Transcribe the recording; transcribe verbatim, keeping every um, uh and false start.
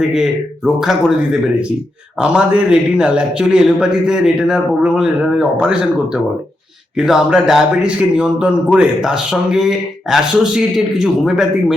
থেকে রক্ষা করে দিতে পেরেছি। আমাদের রেটিনাল, অ্যাকচুয়ালি এলোপ্যাথিতে রেটিনার প্রবলেম হলে রেটিনাল অপারেশন করতে বলে, কিন্তু আমরা ডায়াবেটিসকে নিয়ন্ত্রণ করে তার সঙ্গে অ্যাসোসিয়েটেড কিছু হোমিওপ্যাথিক।